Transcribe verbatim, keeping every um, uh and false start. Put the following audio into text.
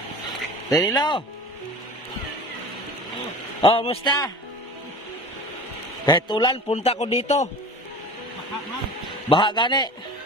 Danilo! Oh, musta? Kahit ulan, punta ko dito. Baha gani.